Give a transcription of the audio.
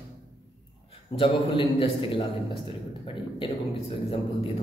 জবা ফুলের নির্যাস থেকে লাল লিটমাস তৈরি করতে পারি। এরকম কিছু এক্সাম্পল দিয়ে।